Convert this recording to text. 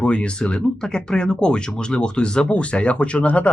Збройні сили. Ну, так як при Януковичу, можливо, хтось забувся. Я хочу нагадати.